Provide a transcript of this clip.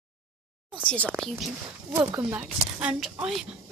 What is up, YouTube? Welcome back, and I